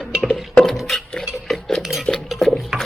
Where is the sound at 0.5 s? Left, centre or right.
Centre.